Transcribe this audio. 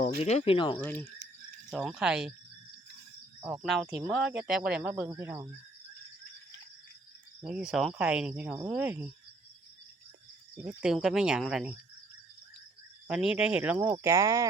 อกอยู่เด้อพี่น้องเอ้ยนี่ สองไข่ ออกเน่าถิ่มเมื่อจะแตกบ่ได้มาเบิ่งพี่น้อง เหลืออยู่สองไข่นี่พี่น้องเอ้ย สิไปเติมกันไม่หยังล่ะนี่ วันนี้ได้เห็ดละโงกจ้า